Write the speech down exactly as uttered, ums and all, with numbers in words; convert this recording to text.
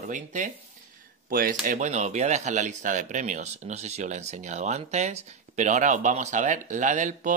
Veinte. Pues eh, bueno, os voy a dejar la lista de premios. No sé si os la he enseñado antes, pero ahora os vamos a ver la del por.